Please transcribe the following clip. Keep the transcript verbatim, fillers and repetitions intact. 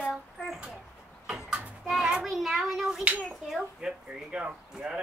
Perfect. Dad, are we now in over here too? Yep, here you go. You got it?